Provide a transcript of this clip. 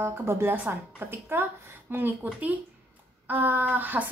kebablasan ketika mengikuti.